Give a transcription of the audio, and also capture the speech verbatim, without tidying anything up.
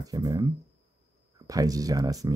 하면 파헤지지 않았습니다.